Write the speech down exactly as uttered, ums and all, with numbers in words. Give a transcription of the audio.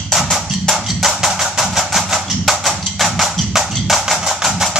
(no speech)